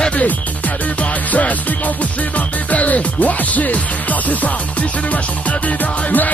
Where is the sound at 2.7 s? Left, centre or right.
Left.